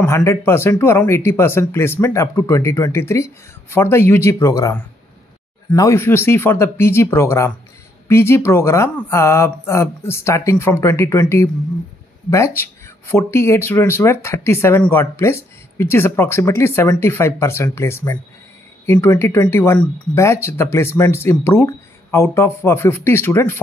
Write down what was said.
100% to around 80% placement up to 2023 for the UG program. Now if you see for the PG program, starting from 2020 batch, 48 students were 37 got placed, which is approximately 75% placement. In 2021 batch, the placements improved. Out of 50 students,